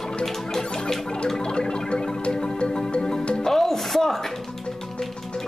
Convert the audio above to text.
Oh, fuck!